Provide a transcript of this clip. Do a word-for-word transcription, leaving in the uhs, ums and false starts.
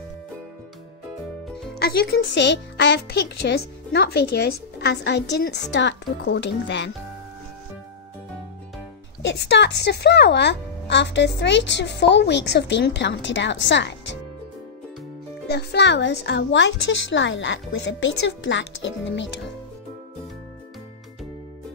As you can see, I have pictures, not videos, as I didn't start recording then. It starts to flower after three to four weeks of being planted outside. The flowers are whitish lilac with a bit of black in the middle.